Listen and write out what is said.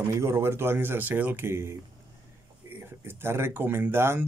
Amigo Roberto Ángel Salcedo, que está recomendando.